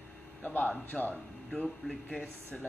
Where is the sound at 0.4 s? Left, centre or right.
Left.